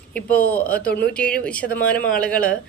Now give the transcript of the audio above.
ഇപ്പോൾ 97% ആളുകൾ.